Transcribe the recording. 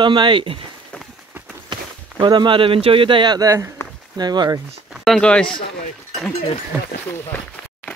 Well done, mate. Well done, madam. Enjoy your day out there. No worries. Well done, guys. Thank you.